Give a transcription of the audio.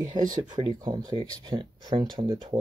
He has a pretty complex print on the